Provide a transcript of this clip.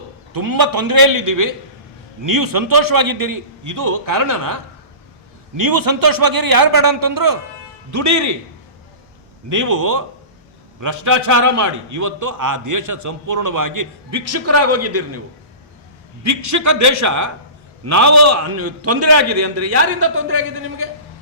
ತುಂಬ ತೊಂದರೆಯಲ್ಲಿದ್ದೀವಿ, ನೀವು ಸಂತೋಷವಾಗಿದ್ದೀರಿ, ಇದು ಕಾರಣನ? ನೀವು ಸಂತೋಷವಾಗಿರಿ, ಯಾರು ಬೇಡ ಅಂತಂದ್ರು? ದುಡೀರಿ. ನೀವು ಭ್ರಷ್ಟಾಚಾರ ಮಾಡಿ ಇವತ್ತು ಆ ದೇಶ ಸಂಪೂರ್ಣವಾಗಿ ಭಿಕ್ಷುಕರಾಗೋಗಿದ್ದೀರಿ ನೀವು. ಭಿಕ್ಷುಕ ದೇಶ. ನಾವು ತೊಂದರೆ ಆಗಿದೆ ಅಂದರೆ ಯಾರಿಂದ ತೊಂದರೆ ಆಗಿದೆ ನಿಮಗೆ?